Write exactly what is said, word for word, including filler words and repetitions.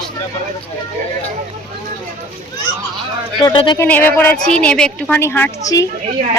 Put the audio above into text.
টোটো থেকে নেমে পড়েছি, নেমে একটুখানি হাঁটছি।